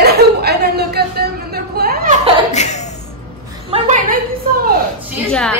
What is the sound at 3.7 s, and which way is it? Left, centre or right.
Speech, right.